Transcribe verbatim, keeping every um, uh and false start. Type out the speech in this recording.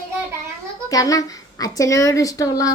കാരണം അച്ഛനോട് ഇഷ്ടമുള്ള.